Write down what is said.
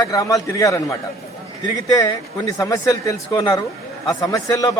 గ్రామాలు తిరిగారనమాట. తిరిగితే కొన్ని సమస్యలు తెలుసుకున్నారు. ఆ సమస్యల్లో